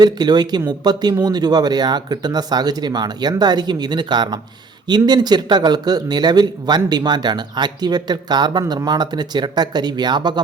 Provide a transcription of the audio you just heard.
കിലോയ്ക്ക് 33 രൂപ വരെ കിട്ടുന്ന സാഹചര്യമാണ്. എന്തായിരിക്കും ഇതിന് കാരണം? ഇന്ത്യൻ ചിരട്ടകൾക്ക് നിലവിൽ വൻ ഡിമാൻഡാണ്. ആക്ടിവേറ്റഡ് കാർബൺ നിർമ്മാണത്തിന് ചിരട്ടക്കരി വ്യാപകമായി.